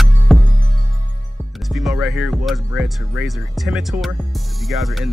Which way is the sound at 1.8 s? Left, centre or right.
Centre.